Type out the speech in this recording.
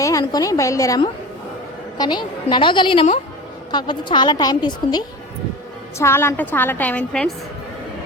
అనుకొని బయలుదేరాము. కానీ నడవగలిగినాము, కాకపోతే చాలా టైం తీసుకుంది. చాలా అంటే చాలా టైం అయింది ఫ్రెండ్స్.